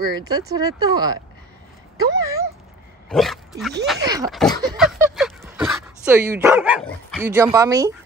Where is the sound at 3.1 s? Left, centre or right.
Centre.